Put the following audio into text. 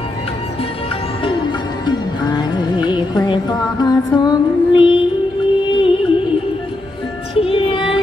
徘徊花丛里。